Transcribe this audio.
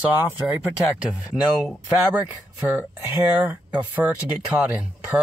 Soft, very protective. No fabric for hair or fur to get caught in.